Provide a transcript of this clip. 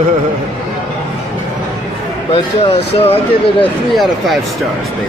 But so I give it a 3 out of 5 stars, basically.